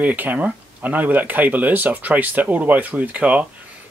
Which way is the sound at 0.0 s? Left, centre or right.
Right.